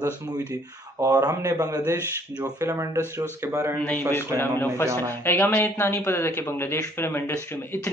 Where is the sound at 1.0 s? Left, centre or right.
Right.